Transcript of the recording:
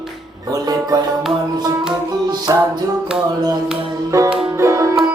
বলে কয় মানুষকে কি সাধু করা যায়?